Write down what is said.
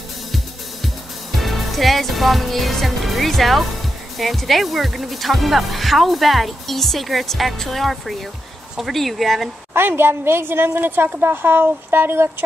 Today is a bombing 87 degrees out, and today we're going to be talking about how bad e-cigarettes actually are for you. Over to you, Gavin. I am Gavin Biggs, and I'm going to talk about how bad electronic